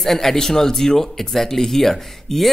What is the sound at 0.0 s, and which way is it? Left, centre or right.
Speech, centre.